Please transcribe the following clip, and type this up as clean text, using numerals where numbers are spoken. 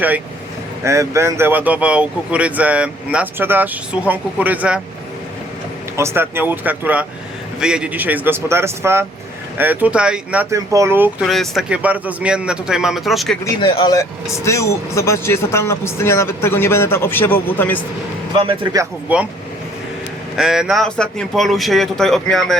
Dzisiaj będę ładował kukurydzę na sprzedaż, suchą kukurydzę. Ostatnia łódka, która wyjedzie dzisiaj z gospodarstwa. Tutaj na tym polu, które jest takie bardzo zmienne, tutaj mamy troszkę gliny, ale z tyłu, zobaczcie, jest totalna pustynia, nawet tego nie będę tam obsiewał, bo tam jest 2 metry piachu w głąb. Na ostatnim polu sieję tutaj odmianę.